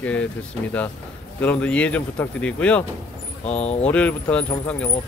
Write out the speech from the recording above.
됐습니다. 여러분들 이해 좀 부탁드리고요. 월요일부터는 정상 영업.